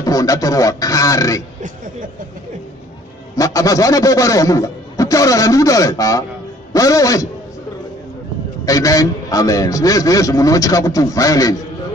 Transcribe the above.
Ndatorohwa kare. Mazuva ano pokwarohwa munhu kutaura zvandiri kutaura, wairohwa izvi. Amen. Amen. Zvinezvi munotya kuti violence.